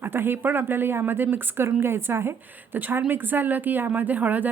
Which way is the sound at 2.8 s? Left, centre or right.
Right.